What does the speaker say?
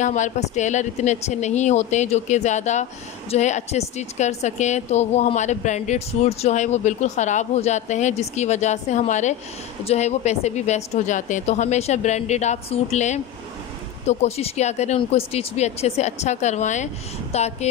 हमारे पास टेलर इतने अच्छे नहीं होते हैं जो कि ज़्यादा जो है अच्छे स्टिच कर सकें, तो वो हमारे ब्रांडेड सूट जो हैं वो बिल्कुल ख़राब हो जाते हैं, जिसकी वजह से हमारे जो है वो पैसे भी वेस्ट हो जाते हैं। तो हमेशा ब्रांडेड आप सूट लें तो कोशिश किया करें उनको स्टिच भी अच्छे से अच्छा करवाएं, ताकि।